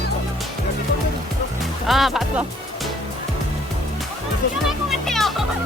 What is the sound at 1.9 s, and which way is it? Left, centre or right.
Speech, centre.